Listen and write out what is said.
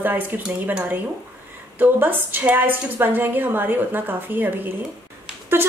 Ice cubes नहीं बना रही हूँ, तो बस 6 आइस क्यूब्स बन जाएंगे हमारे, उतना काफ़ी है अभी के लिए। तो।